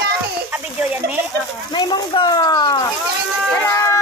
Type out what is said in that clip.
Video yan, eh. May munggo. Hello.